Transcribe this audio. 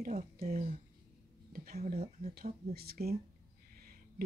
Of the powder on the top of the skin.